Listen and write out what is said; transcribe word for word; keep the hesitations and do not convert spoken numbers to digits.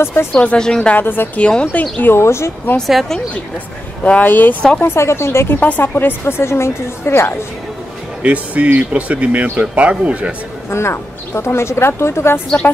As pessoas agendadas aqui ontem e hoje vão ser atendidas. Aí só consegue atender quem passar por esse procedimento de triagem. Esse procedimento é pago, Jéssica? Não, totalmente gratuito, graças à